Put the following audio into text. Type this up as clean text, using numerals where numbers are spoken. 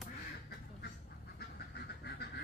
(no speech)